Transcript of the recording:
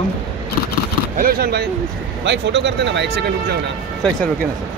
Hello Ishan भाई, भाई photo कर देना भाई, एक सेकंड रुक जाओ ना। सर, एक सेकंड रुकिए ना सर।